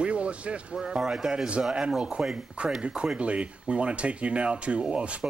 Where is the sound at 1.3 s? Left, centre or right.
Right.